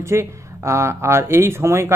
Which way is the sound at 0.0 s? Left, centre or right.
Right.